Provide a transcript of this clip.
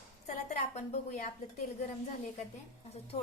चला तर आपण बघूया आपलं तेल गरम झाले का ते. असं थोडं.